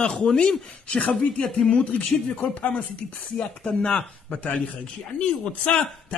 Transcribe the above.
האחרונים שחוויתי אטימות רגשית וכל פעם עשיתי פסיעה קטנה בתהליך הרגשי. אני רוצה.